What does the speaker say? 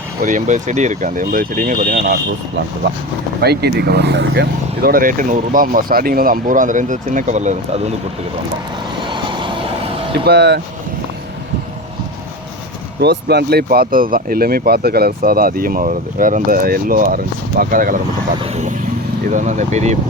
ஒரு 80 செடி இருக்குது. அந்த 80 செடியுமே பார்த்தீங்கன்னா not rose plant தான். 5 kg கவரில் இருக்குது. இதோட ரேட்டு 100 ரூபா. ஸ்டார்டிங்கில் வந்து 50 ரூபா அந்த ரேஞ்சு சின்ன கவரில் இருந்துச்சு. அது வந்து கொடுத்துக்கிட்டு வந்தோம். இப்போ ரோஸ் பிளான்ட்லேயே பார்த்தது தான் எல்லாமே, பார்த்த கலர்ஸாக தான் அதிகமாக வருது. வேறு அந்த எல்லோ, ஆரஞ்சு பார்க்காத கலர் மட்டும் பார்த்துட்டு போவோம். இது வந்து அந்த பெரிய பூ.